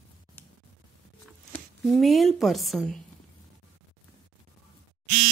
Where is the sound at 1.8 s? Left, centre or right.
Centre.